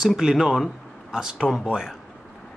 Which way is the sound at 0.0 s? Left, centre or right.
Centre.